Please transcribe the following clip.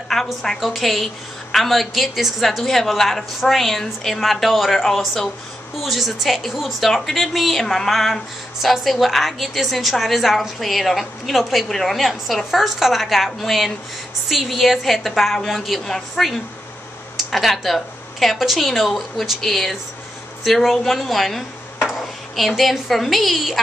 I was like, okay, I'm gonna get this because I do have a lot of friends and my daughter also who's just who's darker than me, and my mom. So I said, well, I get this and try this out and play it on, you know, play with it on them. So the first color I got when CVS had to buy one, get one free, I got the Cappuccino, which is 011. And then for me,